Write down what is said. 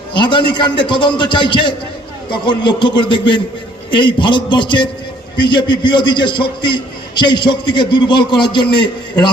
আদানি কাণ্ডে তদন্ত চাইছে, তখন লক্ষ্য করে দেখবেন এই ভারতবর্ষের বিজেপি বিরোধী যে শক্তি, সেই শক্তিকে দুর্বল করার জন্যে।